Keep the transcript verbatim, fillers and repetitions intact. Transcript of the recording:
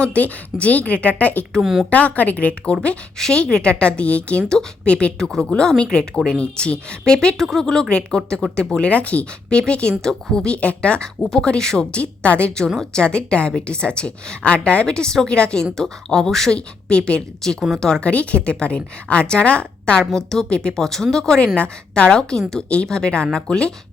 মধ্যে যেই গ্রেটারটা একটু মোটা আকারে গ্রেট করবে, সেই গ্রেটারটা দিয়েই কিন্তু পেঁপের টুকরোগুলো আমি গ্রেট করে নিচ্ছি। পেঁপের টুকরোগুলো গ্রেট করতে করতে বলে রাখি, পেঁপে কিন্তু খুবই একটা উপকারী সবজি তাদের জন্য যাদের ডায়াবেটিস আছে। আর ডায়াবেটিস রোগীরা কিন্তু অবশ্যই পেঁপের যে কোনো তরকারি খেতে পারেন। আর যারা তার মধ্যেও পেঁপে পছন্দ করেন না, তারাও কিন্তু এইভাবে রান্না করলে।